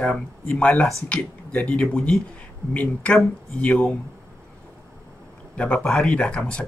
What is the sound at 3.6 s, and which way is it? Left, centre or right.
Speech, centre.